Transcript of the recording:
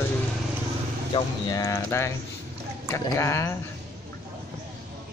Trong nhà đang cắt cá.